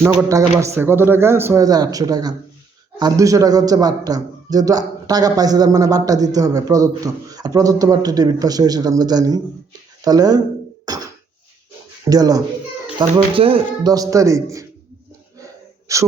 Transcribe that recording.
নগদ টাকা বাড়ছে কত টাকা? 6800 টাকা। আর 200 টাকা হচ্ছে বাট্টা, যেহেতু টাকা পাইছে তার মানে বাট্টা দিতে হবে প্রদত্ত, আর প্রদত্ত বাট্টা ডেবিট পাশে হয় সেটা আমরা জানি। তাহলে গেল। তারপর হচ্ছে 10 তারিখ।